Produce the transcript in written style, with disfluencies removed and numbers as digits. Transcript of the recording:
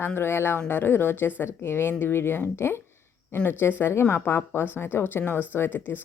అందరూ ఎలా ఉండారు? ఈరోజు వచ్చేసరికి ఏంది వీడియో అంటే, నేను వచ్చేసరికి మా పాప కోసం అయితే ఒక చిన్న వస్తువు అయితే.